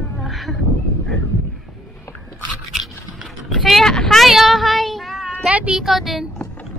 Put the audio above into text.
Say hi, oh hi. Daddy, ikaw din.